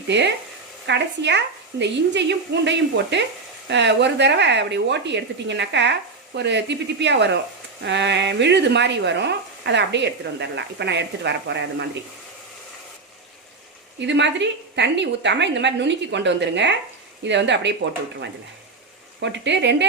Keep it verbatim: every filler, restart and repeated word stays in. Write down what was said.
கடைசியாக இந்த இஞ்சையும் பூண்டையும் போட்டு ஒரு தடவை அப்படி ஓட்டி எடுத்துட்டிங்கனாக்கா ஒரு திப்பி திப்பியாக வரும், விழுது மாதிரி வரும். அதை அப்படியே எடுத்துகிட்டு வந்துடலாம். இப்போ நான் எடுத்துகிட்டு வர போகிறேன். அது மாதிரி இது மாதிரி தண்ணி ஊற்றாமல் இந்த மாதிரி நுணுக்கி கொண்டு வந்துடுங்க. இதை வந்து அப்படியே போட்டு விட்ருவேன். இதில் போட்டுட்டு ரெண்டே.